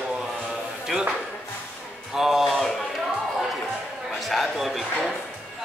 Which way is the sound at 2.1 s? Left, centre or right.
Centre.